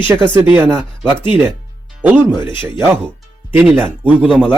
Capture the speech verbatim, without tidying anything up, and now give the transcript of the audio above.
Şakası bir yana, vaktiyle "Olur mu öyle şey yahu?" denilen uygulamalar.